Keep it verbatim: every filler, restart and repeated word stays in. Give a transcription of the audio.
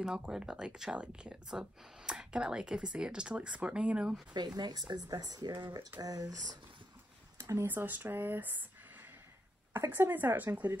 Awkward, but like try like cute, so give it a like if you see it, just to like support me, you know. Right, next is this here, which is an ASOS dress. I think some of these are actually included.